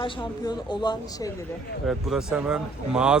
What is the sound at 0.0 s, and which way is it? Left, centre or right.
A woman's voice, centre.